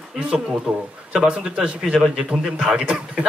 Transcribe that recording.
있었고 또 제가 말씀드렸다시피 제가 이제 돈 되면 다 하기 때문에.